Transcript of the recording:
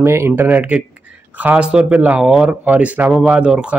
में इंटरनेट के ख़ास तौर पे लाहौर और इस्लामाबाद और।